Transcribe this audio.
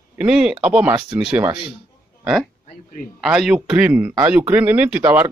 Ini apa Mas jenisnya Mas? Ayu Green. Ayu Green. Ayu Green ini ditawarkan.